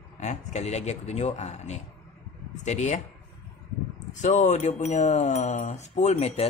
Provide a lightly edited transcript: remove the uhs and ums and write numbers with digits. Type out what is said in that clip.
Sekali lagi aku tunjuk. Ha, ni. Steady eh. So dia punya spool metal.